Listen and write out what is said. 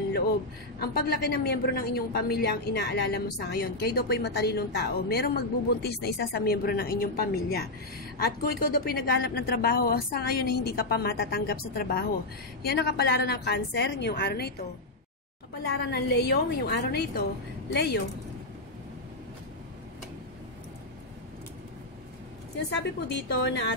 Loob. Ang paglaki ng miyembro ng inyong pamilya ang inaalala mo sa ngayon. Kayo daw po'y matalinong tao. Merong magbubuntis na isa sa miyembro ng inyong pamilya. At kung ikaw daw po'y naghanap ng trabaho, sa ngayon na hindi ka pa matatanggap sa trabaho. Yan ang kapalaran ng Cancer ngayong araw na ito. Kapalaran ng Leo ngayong araw na ito. Leo. Sinasabi po dito na